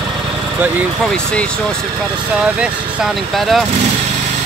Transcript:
But you can probably see Shoreship's had a service, it's sounding better.